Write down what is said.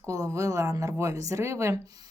Ловила нервові зриви.